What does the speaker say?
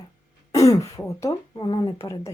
фото, воно не передає.